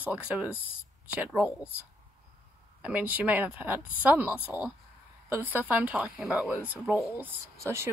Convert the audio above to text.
Because she had rolls. I mean, she might have had some muscle, but the stuff I'm talking about was rolls. So she